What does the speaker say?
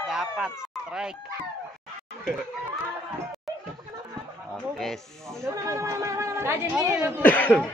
Dapat strike. Oke.